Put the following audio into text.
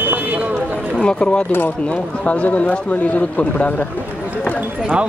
मैं करवा दूंगा उसने, सारी जगह इन्वेस्टमेंट की जरूरत कोनी पड़ा करे।